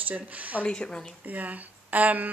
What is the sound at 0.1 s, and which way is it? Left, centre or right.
Speech, right.